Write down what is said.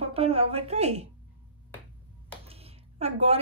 Papai Noel vai cair. Agora,